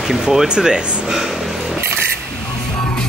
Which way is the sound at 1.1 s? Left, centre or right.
Centre.